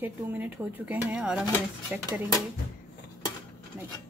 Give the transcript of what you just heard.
2 minute हो चुके हैं और अब हम इसे चेक करेंगे। नहीं।